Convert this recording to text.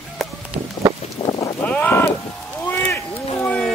Mal. Oui.